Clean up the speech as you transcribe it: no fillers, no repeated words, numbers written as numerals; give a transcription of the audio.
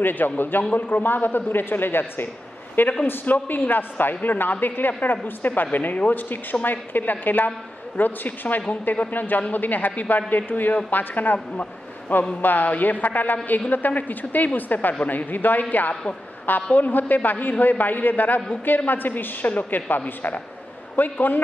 দূরে জঙ্গল, জঙ্গল ক্রমাগত দূরে চলে যাচ্ছে। এরকম স্লোপিং রাস্তা, এগুলো না দেখলে আপনারা বুঝতে পারবেন। এই রোজ ঠিক সময় খেলাম, রোজ ঠিক সময় ঘুম থেকে উঠলাম, জন্মদিনে happy birthday to you পাঁচখানা ইয়ে ফাটালাম, এগুলোতে আমরা কিছুতেই বুঝতে পারবো না। হৃদয়কে আপন হতে বাহির হয়ে বাইরে দ্বারা বুকের মাঝে বিশ্ব লোকের পাবি সারা। ওই কন্যা।